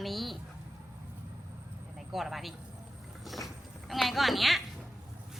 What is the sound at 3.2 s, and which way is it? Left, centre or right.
Vehicle, centre.